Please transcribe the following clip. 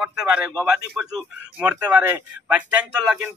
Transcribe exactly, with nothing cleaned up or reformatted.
মরতে পারে, গবাদি পশু মরতে পারে, বাচ্চান্তর লাগিন।